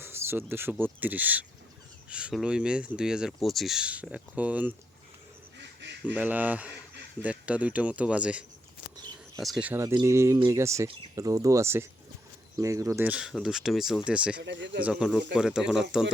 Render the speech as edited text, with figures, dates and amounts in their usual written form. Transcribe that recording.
1432, 16ই মে 2025। এখন বেলা 1:30 2টা মতো বাজে। আজকে সারাদিনই মেঘ আছে, রোদও আছে, মেঘ রোদের দুষ্টুমি চলতেছে। যখন রোদ পড়ে তখন অত্যন্ত।